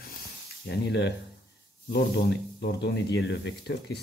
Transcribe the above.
يعني l'ordonnée ديال le vecteur.